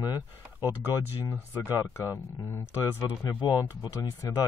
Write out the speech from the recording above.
od godzin zegarka. To jest według mnie błąd, bo to nic nie daje.